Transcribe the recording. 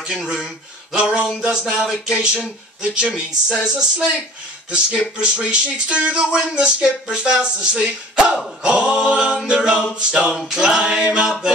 Room. Laurent does navigation, the Jimmy says asleep. The skipper's three sheets to the wind, the skipper's fast asleep. Ho! Hold on the ropes, don't climb up the